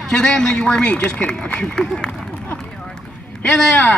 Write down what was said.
To them than you were me. Just kidding. Here they are.